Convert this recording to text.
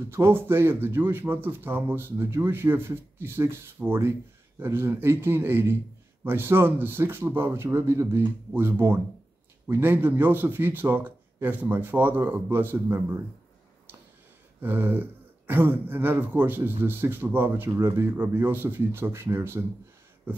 The 12th day of the Jewish month of Tammuz in the Jewish year 5640, that is in 1880, my son, the sixth Lubavitcher Rebbe to be, was born. We named him Yosef Yitzhok after my father of blessed memory. And that, of course, is the sixth Lubavitcher Rebbe, Rabbi Yosef Yitzhok Schneerson, the